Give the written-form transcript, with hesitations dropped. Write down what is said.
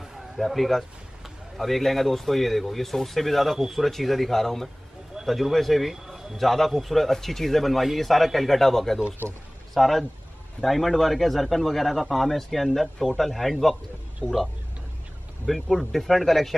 Replica. अब एक लहंगा दोस्तों ये देखो, ये सोच से भी ज़्यादा खूबसूरत चीज़ें दिखा रहा हूँ मैं, तजुर्बे से भी ज़्यादा खूबसूरत अच्छी चीज़ें बनवाई है। ये सारा कैलकाटा वर्क है दोस्तों, सारा डायमंड वर्क है, जरकन वगैरह का काम है इसके अंदर, total hand work पूरा, बिल्कुल डिफरेंट कलेक्शन।